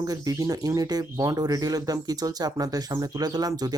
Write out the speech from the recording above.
বিভিন্ন ইউনিটে বন্ড ও রেডিয়ালের দাম কী চলছে আপনাদের সামনে তুলে ধরলাম। যদি